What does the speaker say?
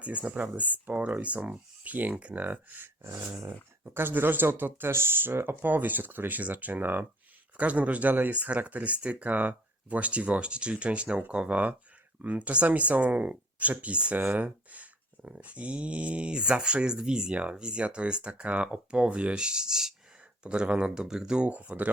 Jest naprawdę sporo i są piękne. No, każdy rozdział to też opowieść, od której się zaczyna. W każdym rozdziale jest charakterystyka właściwości, czyli część naukowa. Czasami są przepisy i zawsze jest wizja. Wizja to jest taka opowieść podarowana od dobrych duchów, od